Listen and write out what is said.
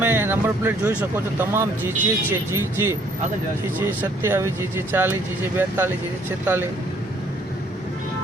તમે number plate જોઈ શકો છો, તમામ જીજે છે. GJ, GJ 27, GJ 40, GJ 42, GJ 46.